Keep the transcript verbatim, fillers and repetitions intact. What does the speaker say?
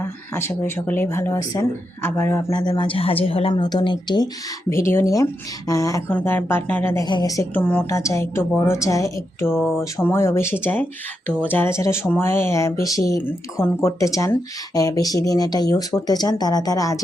আশা করি সকলেই ভালো আছেন। আবারও আপনাদের মাঝে হাজির হলাম নতুন একটি ভিডিও নিয়ে। এখনকার পার্টনাররা দেখা গেছে একটু মোটা চায়, একটু বড় চায়, একটু সময়ও বেশি চায়। তো যারা যারা সময় বেশি ক্ষণ করতে চান, বেশি দিন এটা ইউজ করতে চান, তারা তারা আজ।